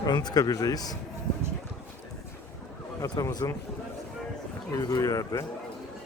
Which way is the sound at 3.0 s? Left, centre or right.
Left.